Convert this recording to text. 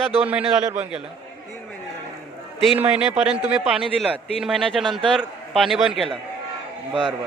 2 महिने झाल्यावर बंद केलं? 3 महिने झाल्यानंतर. 3 महिनेपर्यंत तुम्ही पाणी दिलं, 3 महिन्याच्या नंतर पाणी बंद केलं. बरं.